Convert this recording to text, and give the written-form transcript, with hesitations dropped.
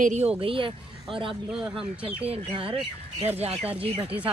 मेरी हो गई है और अब हम चलते हैं घर। घर जाकर जी भट्टी साहब।